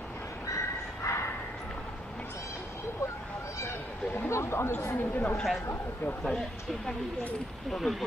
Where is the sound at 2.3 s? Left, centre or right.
Left.